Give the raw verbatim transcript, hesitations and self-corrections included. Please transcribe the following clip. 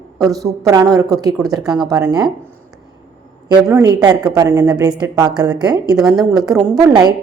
ஒரு சூப்பரான ஒரு கொக்கி கொடுத்துருக்காங்க பாருங்கள். எவ்வளோ நீட்டாக இருக்குது பாருங்கள் இந்த பிரேஸ்லெட் பார்க்குறதுக்கு. இது வந்து உங்களுக்கு ரொம்ப லைட்.